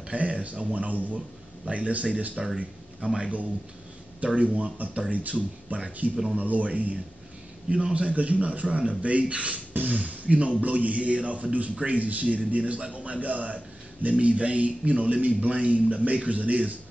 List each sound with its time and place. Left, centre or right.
0.1 s a man's voice: right
2.4 s speech: centre
3.2 s a man's voice: right